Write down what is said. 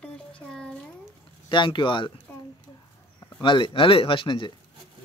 Channel. Thank you all. Thank you. మళ్ళీ మళ్ళీ first నుంచి.